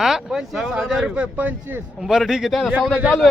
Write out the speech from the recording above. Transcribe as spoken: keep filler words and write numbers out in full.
पंचवीस हजार रुपये, पंचवीस. बरं, ठीक आहे, त्यांचा सौदा चालू आहे.